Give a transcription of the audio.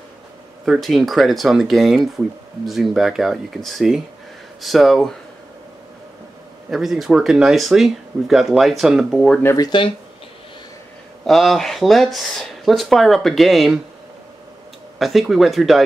13 credits on the game. If we zoom back out, you can see. So everything's working nicely. We've got lights on the board and everything. Let's fire up a game. I think we went through.